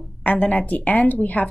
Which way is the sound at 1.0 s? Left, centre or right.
Left.